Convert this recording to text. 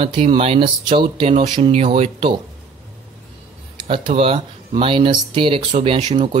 -14 તેનો શૂન્ય હોય તો, અથવા -13 182નું કોઈ.